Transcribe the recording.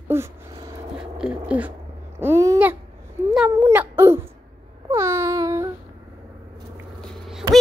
Oof. Oof, oof. No, no, no. Oof. We